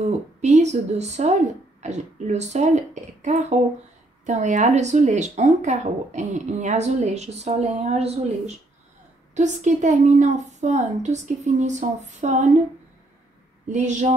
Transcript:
O piso do sol, le sol é carreau. Então, é azulejo, en carreau, em azulejo, o sol é em azulejo. Tout ce qui termine en phone, tout ce qui finit en phone, les gens.